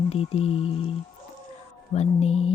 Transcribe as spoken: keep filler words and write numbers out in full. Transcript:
ดีๆ วันนี้